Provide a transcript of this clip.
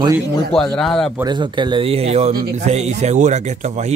Muy, muy cuadrada, por eso que le dije yo, y segura que esto es fajita.